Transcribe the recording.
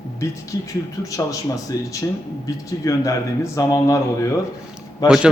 Bitki kültür çalışması için bitki gönderdiğimiz zamanlar oluyor. Başka Hocam.